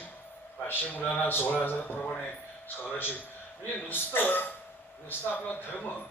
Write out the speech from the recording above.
500 मुलांना 16,000 प्रमाणे स्कॉलरशिप, म्हणजे नुसतं नुसतं आपला धर्म.